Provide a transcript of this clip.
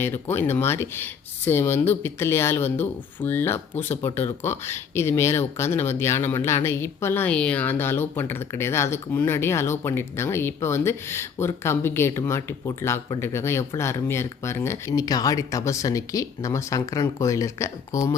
இருக்கும். இந்த மாதிரி வந்து பித்தளையால் வந்து ஃபுல்லாக பூசப்பட்டு இருக்கும். இது மேலே உட்காந்து நம்ம தியானம் பண்ணலாம். ஆனால் இப்போல்லாம் அந்த அலோவ் பண்ணுறது கிடையாது. அதுக்கு முன்னாடியே அலோவ் பண்ணிட்டு இருந்தாங்க. இப்போ வந்து ஒரு கம்பி கேட்டு மாட்டி போட்டு லாக் பண்ணிருக்காங்க. எவ்வளோ அருமையாக இருக்குது பாருங்கள். இன்றைக்கி ஆடி தபஸ் அன்னைக்கு நம்ம சங்கரன் கோயில் இருக்க.